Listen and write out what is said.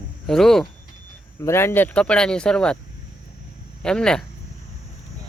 રૂ બ્રાન્ડેડ કપડાની શરૂઆત એમને.